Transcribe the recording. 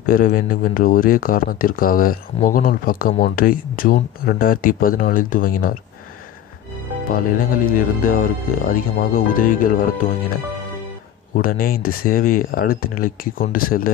பெற வேண்டும் என்ற ஒரே காரணத்திற்காக முகநூல் பக்கம் ஒன்றை ஜூன் 2014 துவங்கினார். பல இடங்களில் இருந்து அவருக்கு அதிகமாக உதவிகள் வர துவங்கின. உடனே இந்த சேவையை அடுத்த நிலைக்கு கொண்டு செல்ல.